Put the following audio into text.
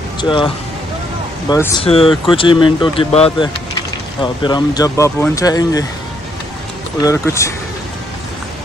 अच्छा, बस कुछ ही मिनटों की बात है, फिर हम जब्बा पहुंचाएंगे। उधर कुछ।